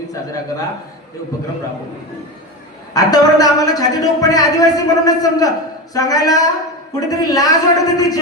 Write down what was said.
साजरा करा, ते उपक्रम राबवले. आतापर्यंत आम्हाला छातीठोकपणे आदिवासी म्हणूनच समजा सांगायला कुठेतरी लाज वाटत होती.